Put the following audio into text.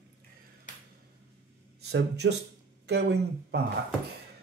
So just going back.